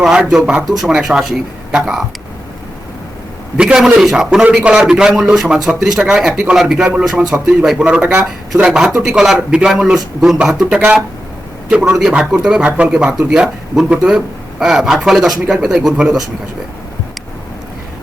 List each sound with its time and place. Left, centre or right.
0.0 s a man's voice: centre
3.6 s a man's voice: centre